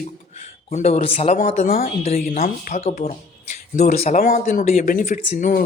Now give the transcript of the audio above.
கொண்ட ஒரு சலவாத்தை தான் இன்றைக்கு நாம் பார்க்க போகிறோம். இந்த ஒரு சலவாத்தினுடைய பெனிஃபிட்ஸ் இன்னும்.